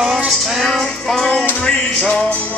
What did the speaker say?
Town phone reason.